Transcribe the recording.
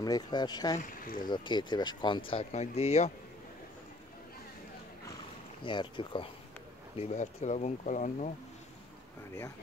Emlékverseny, ez a 2 éves kancák nagydíja. Nyertük a Liberty lovunkkal annó. Várjál.